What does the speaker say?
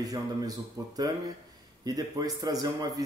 Região da Mesopotâmia e depois trazer uma